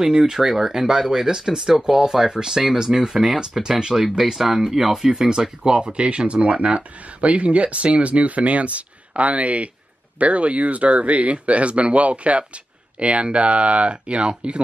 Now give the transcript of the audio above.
New trailer. And by the way, this can still qualify for same as new finance, potentially, based on, you know, a few things like your qualifications and whatnot. But you can get same as new finance on a barely used RV that has been well kept, and you know, you can